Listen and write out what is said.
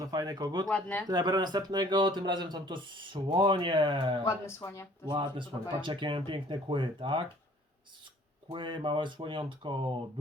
Fajny kogut. Ładne. To ja biorę następnego, tym razem są to słonie. Ładne słonie. Też mi się Ładne słonie. podobają. Patrzcie, jakie mają piękne kły, tak? Kły, małe słoniątko.